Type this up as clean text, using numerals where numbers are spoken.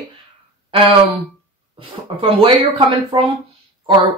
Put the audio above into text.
From where you're coming from, or